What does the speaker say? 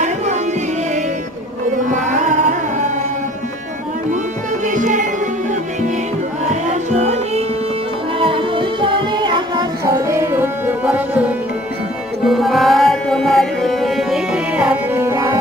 মন্দিরে তোমার মুক্ত কেশের কুঞ্জ থেকে লুকায় আসনি, তোমার আঁচল চলে আকাশ তলে রৌদ্র বসনি, তোমার দেখে দেখে আঁকি।